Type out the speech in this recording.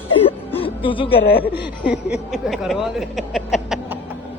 તું શું કરે? કરવા દે.